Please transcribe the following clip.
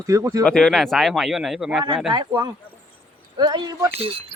ถือ บ่ถือ บ่ถือนั่น สายห้อยอยู่ไหน ผมงัดมาได้ สายกวาง เออ ไอ้บ่ถือ